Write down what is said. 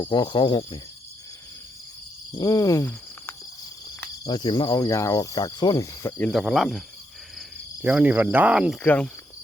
กข6นี่ ว่าสิมาเอาหญ้าออกจากสวนอินทผลัม เดี๋ยวนี้ฝันด้านเครื่อง